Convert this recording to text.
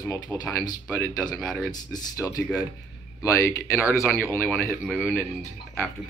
Multiple times, but it doesn't matter. It's still too good. Like, in Artazon, you only want to hit Moon, and after